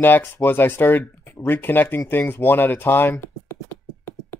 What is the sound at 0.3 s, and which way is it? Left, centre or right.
Speech, left.